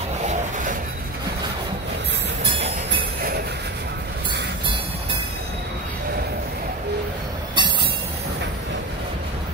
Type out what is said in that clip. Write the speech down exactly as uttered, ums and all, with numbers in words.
(no speech)